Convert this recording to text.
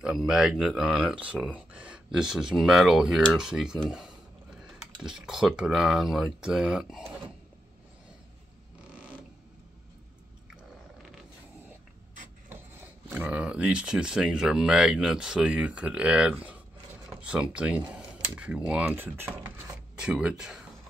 A magnet on it, so this is metal here, so you can just clip it on like that. These two things are magnets, so you could add something if you wanted to it.